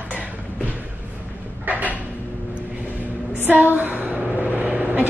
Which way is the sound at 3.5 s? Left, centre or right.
Right.